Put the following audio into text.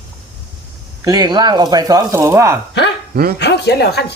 เลขล่างเอาไปสองตัวว่า ฮะ เอาเขียนแล้วขั้น